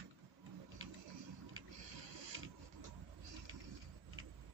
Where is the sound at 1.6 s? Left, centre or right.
Right.